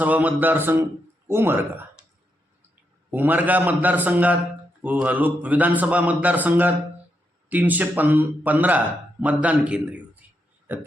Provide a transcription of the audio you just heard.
मतदारसंघ उमरगा. उमरगा मतदारसंघात, विधानसभा मतदारसंघात 315 मतदान केंद्रे होती. त्या.